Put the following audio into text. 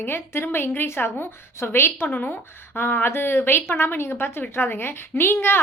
திரும்ப இன்க்ரீஸ் ஆகும். So wait பண்ணணும். அது வெயிட் பண்ணாமல் நீங்கள் பார்த்து விட்டுறாதீங்க. நீங்கள்.